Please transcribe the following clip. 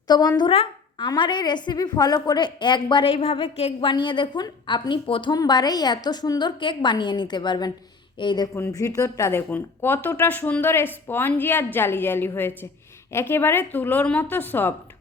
তো বন্ধুরা, আমার এই রেসিপি ফলো করে একবার এইভাবে কেক বানিয়ে দেখুন, আপনি প্রথমবারেই এত সুন্দর কেক বানিয়ে নিতে পারবেন। এই দেখুন ভিতরটা দেখুন কতটা সুন্দর স্পঞ্জি আর জালি জালি হয়েছে, একেবারে তুলোর মতো সফট।